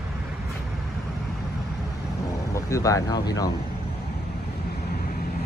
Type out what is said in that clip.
โอ้บ่คือบ้านเฮาพี่น้อง